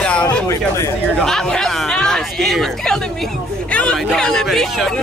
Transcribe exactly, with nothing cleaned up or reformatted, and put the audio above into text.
I kept the whole time. I was scared. It was killing me. It was killing me.